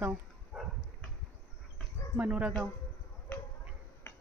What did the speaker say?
गाव, Monera गाव.